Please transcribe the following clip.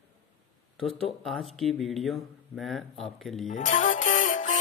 दोस्तों आज की वीडियो मैं आपके लिए।